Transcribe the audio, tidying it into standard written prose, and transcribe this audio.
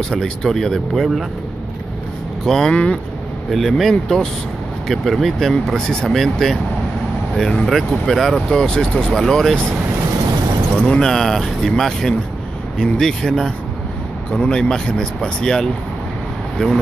A la historia de Puebla, con elementos que permiten precisamente en recuperar todos estos valores con una imagen indígena, con una imagen espacial de uno.